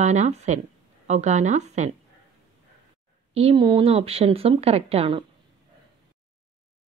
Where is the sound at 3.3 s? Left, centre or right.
Centre.